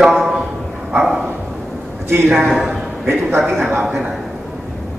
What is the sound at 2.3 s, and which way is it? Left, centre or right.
Speech, right.